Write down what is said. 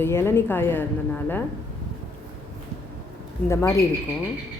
இளநி காயாக இருந்தனால இந்த மாதிரி இருக்கும்.